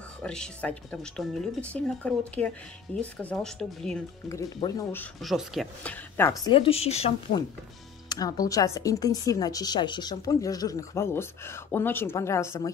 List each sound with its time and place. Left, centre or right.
0.2 s speech: centre
5.2 s speech: centre
6.5 s speech: left
8.1 s speech: centre